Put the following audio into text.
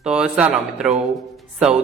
તો ચાલો મિત્રો, સૌ.